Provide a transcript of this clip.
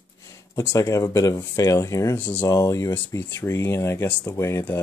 Looks like I have a bit of a fail here. This is all USB 3, and I guess the way the